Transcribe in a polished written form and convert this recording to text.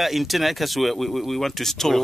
In 10 acres we want to install.